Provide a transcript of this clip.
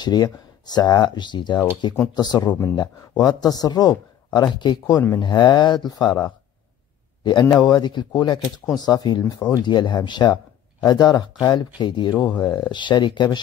تشري ساعة جديدة وكيكون التسرب منها، وهذا التسرب راه كيكون من هذا الفراغ، لأنه هذيك الكولا كتكون صافي المفعول ديالها مشى. هذا راه قالب كيديروه الشركة باش.